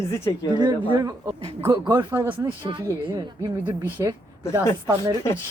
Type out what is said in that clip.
Bizi çekiyor böyle falan. Biliyorum, biliyorum. Golf arabasının şefi geliyor, değil mi? Bir müdür, bir şef, bir de asistanları 3.